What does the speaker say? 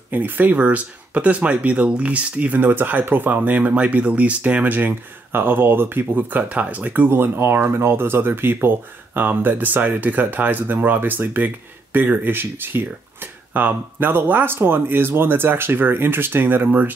any favors, but this might be the least, even though it's a high-profile name, it might be the least damaging of all the people who've cut ties, like Google and ARM and all those other people that decided to cut ties with them were obviously bigger issues here. Now, the last one is one that's actually very interesting that emerged.